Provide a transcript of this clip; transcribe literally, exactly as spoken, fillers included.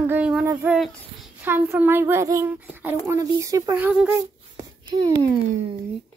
Hungry whenever it's time for my wedding. I don't want to be super hungry. Hmm.